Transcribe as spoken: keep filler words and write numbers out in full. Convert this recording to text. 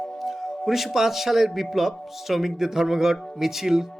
উনিশশো পাঁচ সালের বিপ্লব, শ্রমিকদের ধর্মঘট, মিছিল।